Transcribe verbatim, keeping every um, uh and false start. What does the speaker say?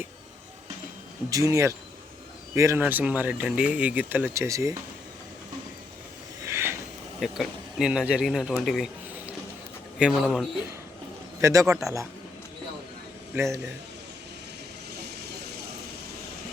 Junior వీర నరసింహారెడ్డి అండి. ఈ గిత్తలు వచ్చేసి ఎక్కడ నిన్న జరిగినటువంటి వేమల పెద్ద కొట్టాలా? లేదు లేదు.